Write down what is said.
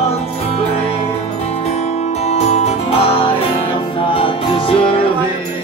To blame. I am not deserving.